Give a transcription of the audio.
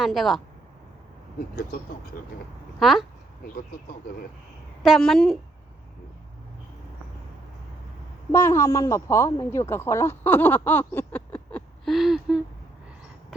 านจ้ะก่อ มันก็จะตกกัน ฮะ มันก็จะตกกัน แต่มัน บ้านเฮามันบ่พอ มันอยู่กับคนละห้องละห้อง